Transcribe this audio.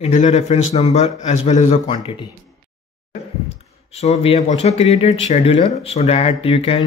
Indealer reference number as well as the quantity. So we have also created scheduler so that you can